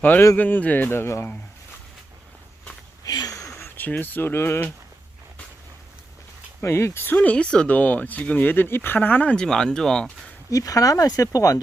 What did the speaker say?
발근제에다가 질소를, 이 순이 있어도 지금 얘들 잎 하나하나 지금 안 좋아. 잎 하나하나의 세포가 안